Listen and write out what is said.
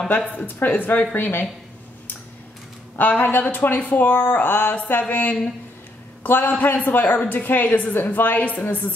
It's very creamy. I had another 24/7 Glide On Pencil by Urban Decay. This is in Vice, and this is